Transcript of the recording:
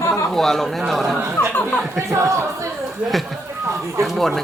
ไม่ต้องกลัวลงแน่นอนนะ ข้างบน